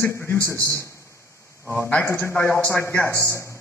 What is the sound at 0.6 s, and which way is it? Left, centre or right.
Speech, right.